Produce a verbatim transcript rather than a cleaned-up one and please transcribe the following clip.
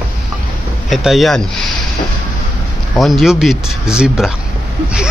Etayan. On you beat zebra.